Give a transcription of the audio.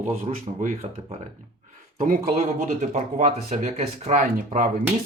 Було зручно виїхати переднім. Тому, коли ви будете паркуватися в якесь крайнє праве місце,